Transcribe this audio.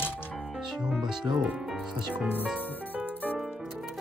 四本柱を差し込みます。